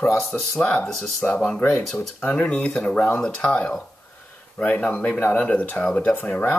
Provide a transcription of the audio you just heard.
Across the slab. This is slab on grade, so it's underneath and around the tile, right? Now, maybe not under the tile, but definitely around.